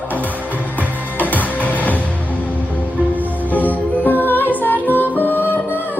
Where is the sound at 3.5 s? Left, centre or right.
Left.